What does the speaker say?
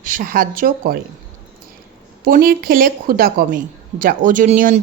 সাহায্য করে। পনির খেলে ক্ষুধা কমে, যা ওজন নিয়ন্ত্রণ।